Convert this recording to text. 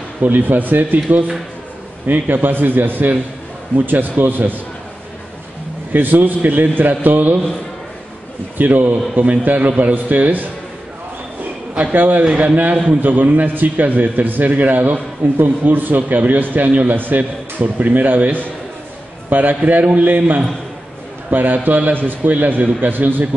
Polifacéticos, capaces de hacer muchas cosas. Jesús, que le entra a todo, quiero comentarlo para ustedes, acaba de ganar junto con unas chicas de tercer grado un concurso que abrió este año la SEP por primera vez para crear un lema para todas las escuelas de educación secundaria.